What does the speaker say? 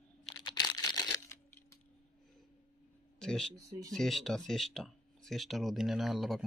চেষ্টার অধীনে না আল্লাহ পাক।